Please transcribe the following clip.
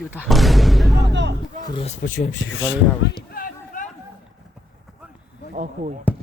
Kurwa, spociłem się już. O chuj.